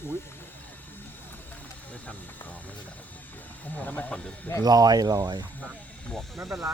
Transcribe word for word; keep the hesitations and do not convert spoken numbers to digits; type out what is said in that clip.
ไม่ทำอ๋อไม่เป็นไร ถ้าไม่ขอนลืม ลอยลอย หมวก ไม่เป็นไร